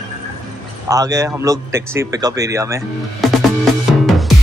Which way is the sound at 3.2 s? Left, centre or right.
Centre.